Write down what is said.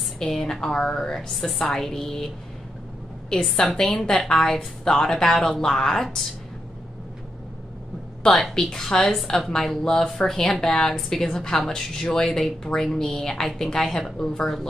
In our society is something that I've thought about a lot, but because of my love for handbags, because of how much joy they bring me, I think I have overlooked.